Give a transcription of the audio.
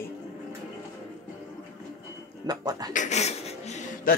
No, what? The